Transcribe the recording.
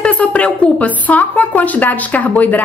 A pessoa preocupa só com a quantidade de carboidrato.